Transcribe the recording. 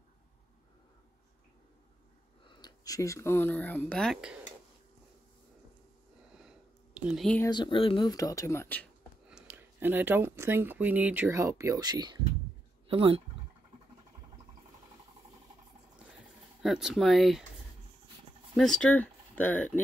She's going around back. And he hasn't really moved all too much. And I don't think we need your help, Yoshi. Come on. That's my mister that